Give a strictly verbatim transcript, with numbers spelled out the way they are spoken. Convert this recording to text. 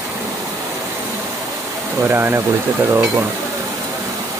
ഒരാന കുളിച്ചിട്ട് നോക്കണം.